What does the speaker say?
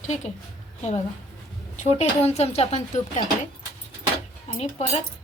ठीक आहे. हे बघा, छोटे 2 चमचे आपण तूप टाकले आणि परत.